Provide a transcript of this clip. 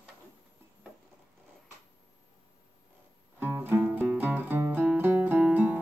(no speech)